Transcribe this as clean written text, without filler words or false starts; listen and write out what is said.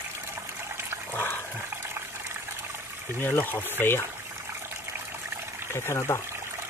哇，里面的肉好肥啊，可以看得到。